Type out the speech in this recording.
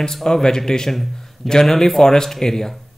A vegetation, generally forest area.